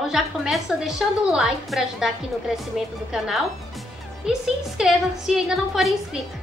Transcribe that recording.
Então já começa deixando o like para ajudar aqui no crescimento do canal. E se inscreva se ainda não for inscrito.